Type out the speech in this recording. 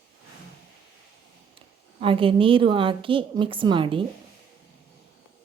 ಹಾಗೆ ನೀರು ಹಾಕಿ ಮಿಕ್ಸ್ ಮಾಡಿ.